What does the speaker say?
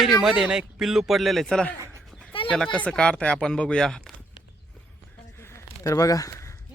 विहिरीमध्ये ना एक पिल्लू पडलेलं आहे. चला, त्याला कसं काढताय आपण बघूया. तर बघा.